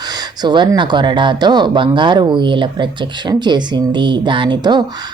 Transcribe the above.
సువర్ణ కొరడాతో బంగారు ఊయల ప్రత్యక్షం చేసింది. దానితో.